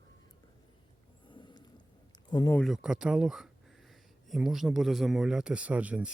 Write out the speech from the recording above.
Оновлю каталог, і можна буде замовляти саджанці.